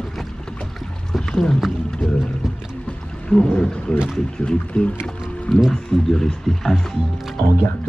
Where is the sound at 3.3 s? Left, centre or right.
Left.